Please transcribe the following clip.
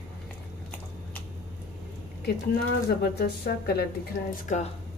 कितना ज़बरदस्त सा कलर दिख रहा है इसका।